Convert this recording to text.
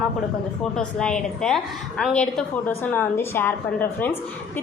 கூட கொஞ்சம் ஃபோட்டோஸ்லாம் எடுத்தேன். அங்கே எடுத்த ஃபோட்டோஸும் நான் வந்து ஷேர் பண்ணுறேன் ஃப்ரெண்ட்ஸ்.